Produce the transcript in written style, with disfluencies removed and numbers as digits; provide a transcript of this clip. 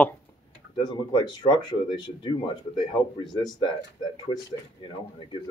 It doesn't look like structurally they should do much, but they help resist that twisting, you know, and it gives